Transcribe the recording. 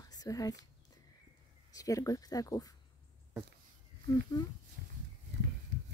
Słychać świergot ptaków. Mhm.